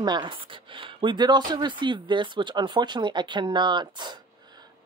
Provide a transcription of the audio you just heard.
Mask. We did also receive this, which unfortunately I cannot